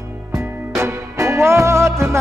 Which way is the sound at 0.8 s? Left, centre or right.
Right.